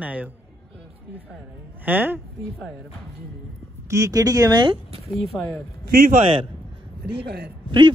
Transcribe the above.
आए हो? Free fire है। हैं? फ्री फायर, PUBG नहीं। की केड़ी गेम है? Free fire. Free fire. Free fire. Free.